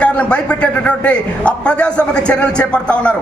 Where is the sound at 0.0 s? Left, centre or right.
Centre.